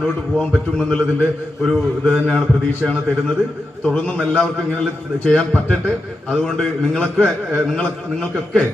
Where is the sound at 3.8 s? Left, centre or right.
Left.